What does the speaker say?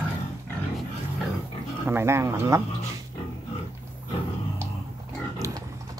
Con này nó ăn mạnh lắm.